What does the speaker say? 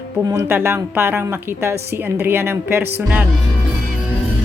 Pumunta lang parang makita si Andrea ng personal.